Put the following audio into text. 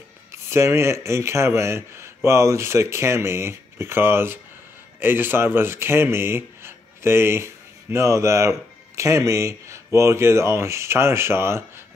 Sami and Kevin, well, let's just say Cammy, because AJ Styles versus Cammy, they know that Cammy will get on China Shot.